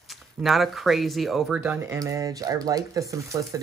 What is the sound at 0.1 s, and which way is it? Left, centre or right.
Speech, centre.